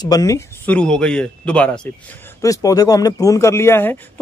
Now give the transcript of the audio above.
बननी शुरू हो गई है दोबारा से। तो इस पौधे को हमने प्रून कर लिया है। तो।